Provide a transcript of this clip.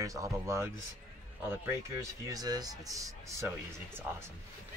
All the lugs, all the breakers, fuses. It's so easy. It's awesome.